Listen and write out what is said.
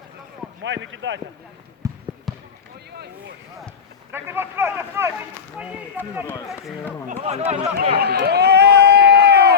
Май, не кидайся. Так не.